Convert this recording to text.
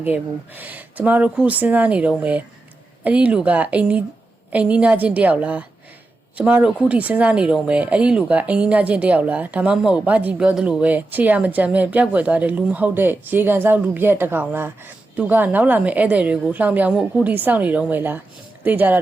ခဲ့ဘူး။ကျမတို့ခုစဉ်းစားနေတော့မယ်အဲ့ဒီလူကအိမ်နီးနားချင်းတယောက်လား။ကျမတို့အခုထိစဉ်းစားနေတော့မယ်အဲ့ဒီလူကအိမ်နီးနားချင်းတယောက်လား၊ဒါမှမဟုတ်ဘကြီးပြောသလိုပဲခြေရာမကျန်ဘဲပျောက်ကွယ်သွားတဲ့လူမဟုတ်တဲ့ရေကန်စောင့်လူပြက်တကောင်လား။သူကနောက်လာမယ့်ဧည့်သည်တွေကိုလှောင်ပြောင်ဖို့အခုထိစောင့်နေတော့မယ်လား။သေချာတာ။